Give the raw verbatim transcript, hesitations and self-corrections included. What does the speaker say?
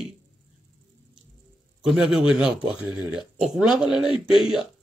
Ko mea pe we lau po ake lele. O kulawa lele i pe ia.